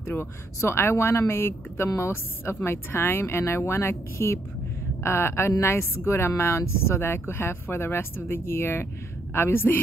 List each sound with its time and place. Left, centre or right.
0.0 s a man's voice: left